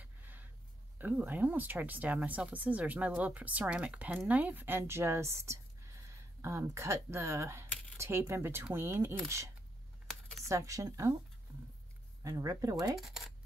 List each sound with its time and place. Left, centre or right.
0.0 s a sound: right
0.9 s speech: right
10.0 s computer keyboard: centre
10.5 s speech: right
12.2 s speech: right
13.0 s speech: centre